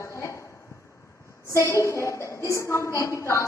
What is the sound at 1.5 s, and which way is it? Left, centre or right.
A woman's voice, left.